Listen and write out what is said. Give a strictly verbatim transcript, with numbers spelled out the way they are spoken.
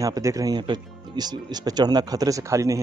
यहाँ पे देख रहे हैं, यहाँ पे इस इस पे चढ़ना खतरे से खाली नहीं है।